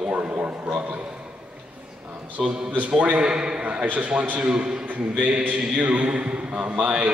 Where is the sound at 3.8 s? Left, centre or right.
Right.